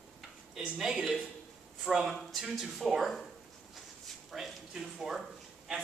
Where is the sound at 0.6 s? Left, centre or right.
Centre.